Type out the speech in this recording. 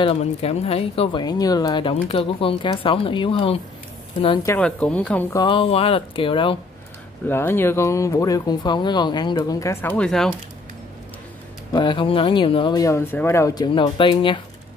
Là mình cảm thấy có vẻ như là động cơ của con cá sấu nó yếu hơn, cho nên chắc là cũng không có quá lệch kèo đâu. Lỡ như con vũ điệu cuồng phong nó còn ăn được con cá sấu thì sao? Và không nói nhiều nữa, bây giờ mình sẽ bắt đầu trận đầu tiên nha.